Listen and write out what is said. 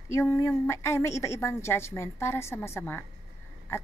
May iba-ibang judgment para sa masama. At